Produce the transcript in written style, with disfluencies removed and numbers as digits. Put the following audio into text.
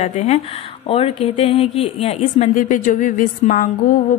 जाते हैं और कहते हैं कि इस मंदिर पे जो भी विश मांगो वो।